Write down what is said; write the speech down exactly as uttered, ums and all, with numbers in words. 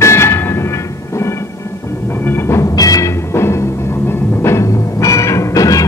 (no speech)